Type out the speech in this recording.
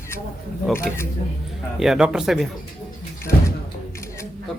Okay, या doctor साहेब या.